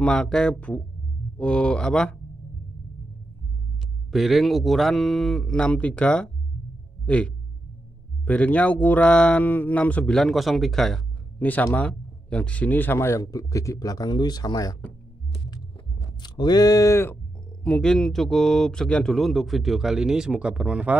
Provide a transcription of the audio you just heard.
Memakai bearing ukuran 63, bearingnya ukuran 6903 ya. Ini sama yang di sini sama yang gigi belakang itu sama ya. Oke, mungkin cukup sekian dulu untuk video kali ini, semoga bermanfaat.